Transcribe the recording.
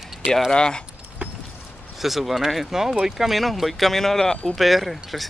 Y ahora se supone, no, voy camino a la UPR.